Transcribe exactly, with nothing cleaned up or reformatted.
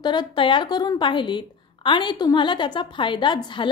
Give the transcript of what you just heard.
उत्तरं तयार करून पाहिलीत आणि तुम्हाला त्याचा फायदा झाला.